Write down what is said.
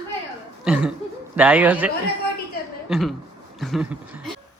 ડાયો છે. ઘરે કોઈ ટીચર.